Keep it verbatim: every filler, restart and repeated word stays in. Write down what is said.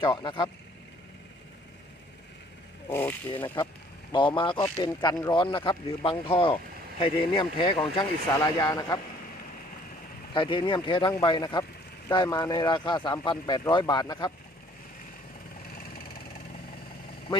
จาะนะครับ โอเคนะครับ ต่อมาก็เป็นกันร้อนนะครับ หรือบังท่อไทเทเนียมแท้ของช่างอิสรายานะครับ ไทเทเนียมแท้ทั้งใบนะครับ ได้มาในราคา สามพันแปดร้อย บาทนะครับ ไม่